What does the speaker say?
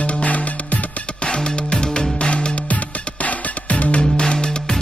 (no speech)